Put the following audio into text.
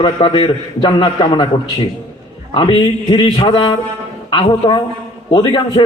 তাদের জান্নাত কামনা করছি। আমি 30,000 আহত, অধিকাংশ।